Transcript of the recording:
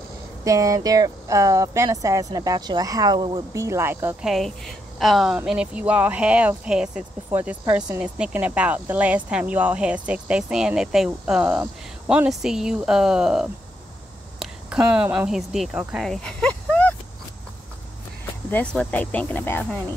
Then they're fantasizing about you or how it would be like, okay? And if you all have had sex before, this person is thinking about the last time you all had sex. They saying that they want to see you come on his dick, okay? That's what they thinking about, honey.